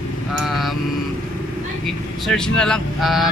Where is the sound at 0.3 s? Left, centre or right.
Centre.